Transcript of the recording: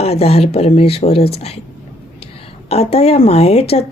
आधार परमेश्वरच आहे. आता या मायेच्या.